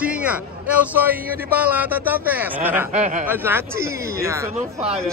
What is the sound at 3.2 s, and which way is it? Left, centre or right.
Speech, centre.